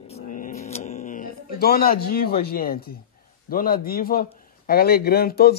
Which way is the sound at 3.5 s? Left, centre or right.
Left.